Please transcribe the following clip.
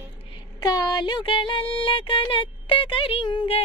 കാലുകളല്ല കനത്ത കരിങ്ക.